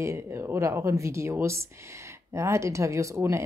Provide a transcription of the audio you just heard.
Oder auch in Videos. Ja, hat Interviews ohne